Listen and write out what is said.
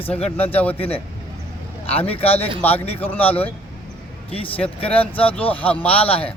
संघटनांच्या वतीने आम्ही काल एक मागणी करून आलो आहे की शेतकऱ्यांचा जो हा माल आहे.